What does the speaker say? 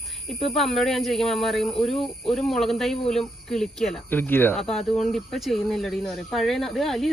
ഇപ്പൊ അമ്മയോട് ഞാൻ ചോദിക്കുമ്പോ അമ്മ പറയും ഒരു മുളകും തൈ പോലും കിളിക്കല. കിളിക്കില്ല. അപ്പൊ അതുകൊണ്ട് ഇപ്പൊ ചെയ്യുന്നില്ലടി എന്ന് പറയും. പഴയ അത് അലി.